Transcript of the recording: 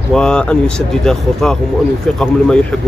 وأن يسدد خطاهم وأن يوفقهم لما يحب.